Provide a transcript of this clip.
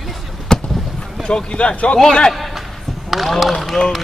Çok güzel, çok güzel. Bravo.